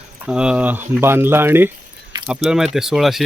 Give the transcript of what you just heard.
बांधला आणि आपल्याला माहिती आहे 1600.